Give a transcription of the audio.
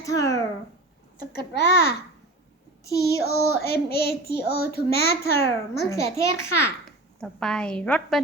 สะกดว่า tomato tomato มะเขือเทศค่ะ ต่อไปรถบรร